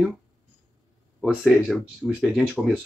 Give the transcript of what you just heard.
ou seja, o expediente começou.